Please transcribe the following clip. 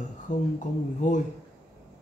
Không có mùi hôi.